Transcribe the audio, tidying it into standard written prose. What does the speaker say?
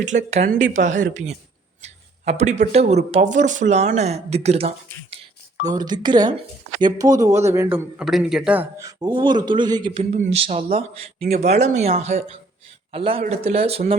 வீட்டில் கண்டிப்பாக இருப்பீங்க. அப்படிப்பட்ட ஒரு பவர்ஃபுல்லான திக்ரு தான். இந்த ஒரு திக்ரை எப்போது ஓத வேண்டும் அப்படின்னு கேட்டால், ஒவ்வொரு தொழுகைக்கு பின்பும் இன்ஷா அல்லாஹ் நீங்கள் வழமையாக அல்லாஹ்விடத்தில் சொந்த.